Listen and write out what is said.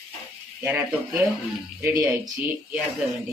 எறா தொக்கு ரெடி ஆயிடுச்சு. இறக்க வேண்டிய.